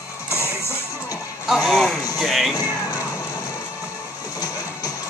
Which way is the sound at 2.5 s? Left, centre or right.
Left.